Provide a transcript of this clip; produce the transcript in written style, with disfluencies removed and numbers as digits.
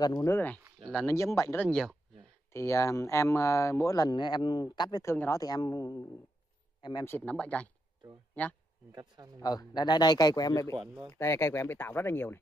Gần nguồn nước này là nó nhiễm bệnh rất là nhiều. Thì em mỗi lần em cắt vết thương cho nó thì em xịt nấm bệnh cho anh nhá. Đây cây của em bị, đây cây của em bị tạo rất là nhiều này.